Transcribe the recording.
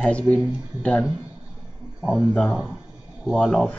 Has been done on the wall of.